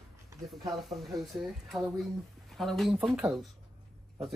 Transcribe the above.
Different kind of Funkos here. Halloween Funkos. As